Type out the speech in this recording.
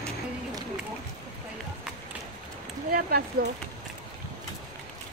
Ya pasó.